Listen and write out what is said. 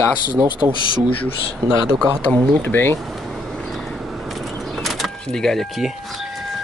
Gastos não estão sujos, nada. O carro tá muito bem. Deixa eu ligar ele aqui.